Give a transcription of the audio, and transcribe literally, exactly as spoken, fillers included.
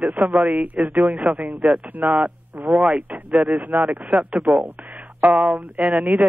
That somebody is doing something that's not right, that is not acceptable. Um, and Anita